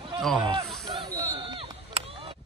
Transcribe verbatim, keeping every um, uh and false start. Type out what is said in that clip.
Oh.